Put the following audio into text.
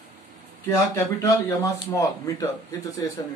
के हा capital, M हा स्मॉल, मीटर हे त्याचं एसआय.